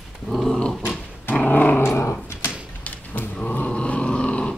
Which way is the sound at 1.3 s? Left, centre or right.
Left.